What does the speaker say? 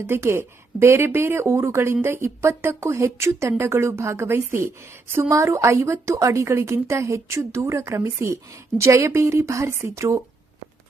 ಸ್ಪರ್ಧೆಗೆ ಬೇರೆ ಬೇರೆ ಊರುಗಳಿಂದ 20ಕ್ಕೂ ಹೆಚ್ಚು ತಂಡಗಳು ಭಾಗವಹಿಸಿ ಸುಮಾರು 50 ಅಡಿಗಳಿಗಿಂತ ಹೆಚ್ಚು ದೂರ ಕ್ರಮಿಸಿ ಜಯಭೇರಿ ಬಾರಿಸಿದ್ರು.